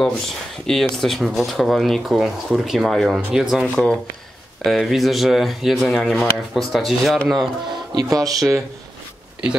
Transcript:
Dobrze, i jesteśmy w odchowalniku. Kurki mają jedzonko. Widzę, że jedzenia nie mają w postaci ziarna i paszy. I